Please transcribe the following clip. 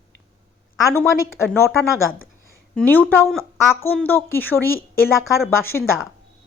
আনুমানিক 9টা নাগাদ নিউটাউন আকন্দ কিশোরী এলাকার বাসিন্দা।